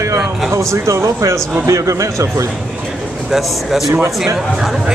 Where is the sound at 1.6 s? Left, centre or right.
Right.